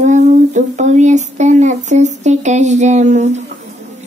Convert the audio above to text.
Hlavu tu povězte na cestě každému.